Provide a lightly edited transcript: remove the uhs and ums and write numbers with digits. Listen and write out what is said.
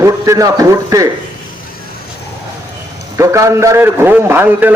ফুটতে না ফুটতে, দোকানদারের ঘুম ভাঙতে।